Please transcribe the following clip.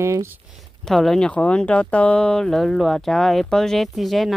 Thaum lawv nyuam qhuav nrau tau lawv luam cov es pob zeb txi zeb no.